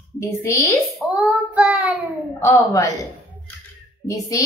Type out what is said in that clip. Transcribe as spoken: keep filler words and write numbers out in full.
This is Oval. Oval. This is.